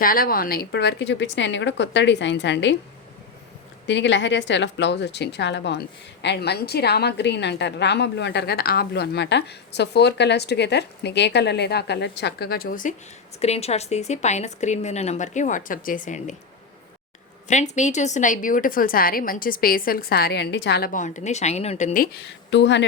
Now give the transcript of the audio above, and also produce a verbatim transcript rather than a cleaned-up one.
చాలా బాగున్నాయి. ఇప్పటి వరకు చూపించిన అన్ని కూడా కొత్త డిజైన్స్ అండి. దీనికి లహరియా style of blouse వచ్చింది, చాలా బాగుంది. అండ్ మంచి రామా గ్రీన్ అంటారు, రామా బ్లూ అంటారు కదా, ఆ బ్లూ అనమాట. So four colours together. మీకు ఏ కలర్ లేదో ఆ కలర్ చక్కగా చూసి స్క్రీన్ షాట్స్ తీసి పైన స్క్రీన్ మీద నెంబర్కి వాట్సాప్ చేసేయండి. ఫ్రెండ్స్, మీరు చూస్తున్న ఈ బ్యూటిఫుల్ శారీ మంచి స్పేస్ సిల్క్ శారీ అండి. చాలా బాగుంటుంది, షైన్ ఉంటుంది. Two hundred.